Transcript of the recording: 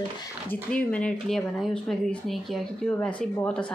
जितनी भी मैंने इडलियाँ बनाई उसमें ग्रीस नहीं किया, क्योंकि वो वैसे ही बहुत आसान।